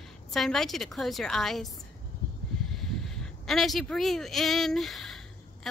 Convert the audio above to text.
So I invite you to close your eyes. And as you breathe in,